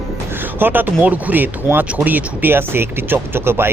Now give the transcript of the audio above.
হঠাৎ মোড় ঘুরে ধোঁয়া ছড়িয়ে ছুটে আসে একটি চকচকে বাইক।